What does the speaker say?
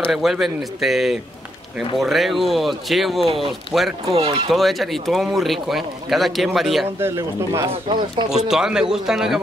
Revuelven borregos, chivos, puerco y todo echan y todo muy rico, ¿eh? Cada quien varía. ¿Dónde le gustó más? Pues todas me gustan, oiga.